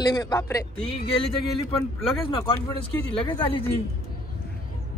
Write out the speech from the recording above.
बापरे. ती गेली तर गेली, पण लगेच ना कॉन्फिडन्स किती लगेच आली ती.